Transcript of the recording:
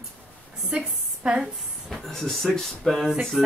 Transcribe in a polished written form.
Sixpence. This is sixpence.